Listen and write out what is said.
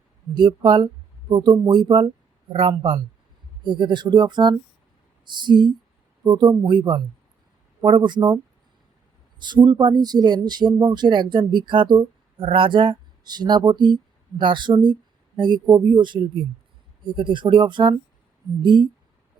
দেবপাল, প্রথম মহিপাল, রামপাল। এক্ষেত্রে সঠিক অপশান সি, প্রথম মহিপাল। পরের প্রশ্ন, শূলপাণি ছিলেন সেন বংশের একজন বিখ্যাত রাজা, সেনাপতি, দার্শনিক নাকি কবি ও শিল্পী? এক্ষেত্রে সঠিক অপশান ডি।